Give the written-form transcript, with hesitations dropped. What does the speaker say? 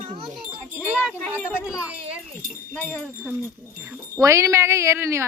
Wine ಮ್ಯಾಗ ಏರ್ರಿ ನೀವು.